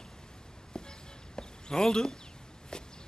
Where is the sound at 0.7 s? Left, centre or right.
Centre.